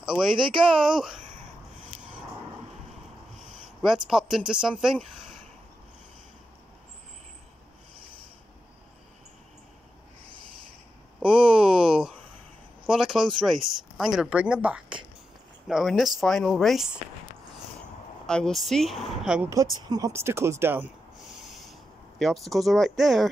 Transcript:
Away they go! Red's popped into something. Oh, what a close race. I'm going to bring them back. Now in this final race, I will put some obstacles down. The obstacles are right there.